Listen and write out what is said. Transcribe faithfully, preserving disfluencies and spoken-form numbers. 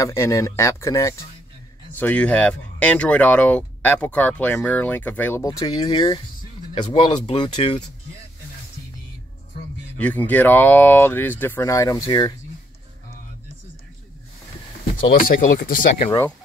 And then App Connect. So you have Android Auto, Apple CarPlay, and MirrorLink available to you here, as well as Bluetooth. You can get all of these different items here. So let's take a look at the second row.